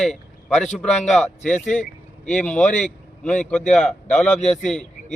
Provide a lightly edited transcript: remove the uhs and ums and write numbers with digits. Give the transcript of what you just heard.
పరిశుభ్రంగా చేసి ఈ మోరీని కొద్దిగా డెవలప్ చేసి.